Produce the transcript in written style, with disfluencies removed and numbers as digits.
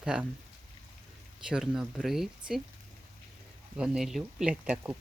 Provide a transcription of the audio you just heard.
Там чорнобривці. Вони люблять таку.